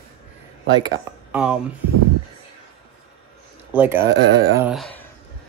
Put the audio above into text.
Like.